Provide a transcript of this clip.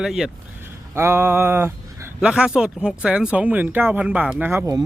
ละเอียด ราคาสด 629,000 บาทนะครับผม